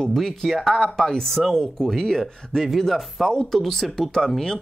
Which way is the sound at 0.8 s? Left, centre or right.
Centre.